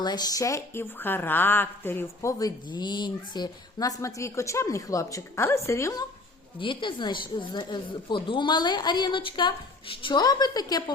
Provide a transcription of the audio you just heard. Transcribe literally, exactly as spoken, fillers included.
Але ще і в характері, в поведінці. У нас Матвійко чемний хлопчик, але все рівно діти знайш... з- з- подумали, Аріночка, що би таке.